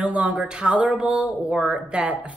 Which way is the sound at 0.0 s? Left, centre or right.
Right.